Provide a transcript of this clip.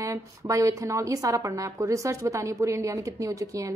Bioethanol, ये सारा पढ़ना है आपको। रिसर्च बतानी है पूरी इंडिया में कितनी हो चुकी है।